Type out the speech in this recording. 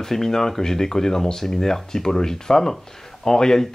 Féminin que j'ai décodé dans mon séminaire Typologie de femmes. En réalité,